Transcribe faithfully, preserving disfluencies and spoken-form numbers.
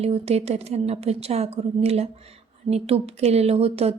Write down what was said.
होते, तर त्यांना पण चहा करून दिला आणि तूप केलेलं होतं.